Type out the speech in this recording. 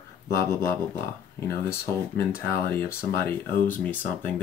Blah, blah, blah, blah, blah. You know, this whole mentality of somebody owes me something.